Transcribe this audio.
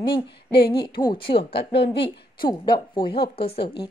Minh đề nghị thủ trưởng các đơn vị chủ động phối hợp cơ sở y.